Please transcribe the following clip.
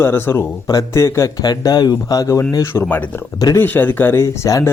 ಅರಸರು ಪ್ರತ್ಯೇಕ ಖೆಡ್ಡಾ ವಿಭಾಗವನ್ನೇ ಶುರು ಮಾಡಿದರು. ಬ್ರಿಟಿಷ್ ಅಧಿಕಾರಿ.